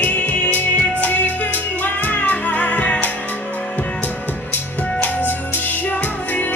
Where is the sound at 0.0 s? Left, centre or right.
Left.